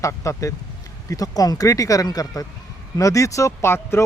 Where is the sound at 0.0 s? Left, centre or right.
Left.